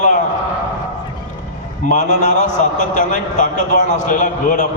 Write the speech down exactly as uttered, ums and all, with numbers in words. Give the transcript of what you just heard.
मानणारा, सातत्यानं एक ताकदवान असलेला गड.